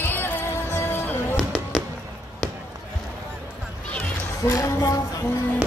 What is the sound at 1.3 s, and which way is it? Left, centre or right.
Basketball bounce, centre.